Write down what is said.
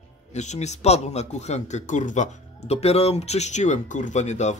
Jeszcze mi spadło na kuchenkę, kurwa. Dopiero ją czyściłem, kurwa, niedawno.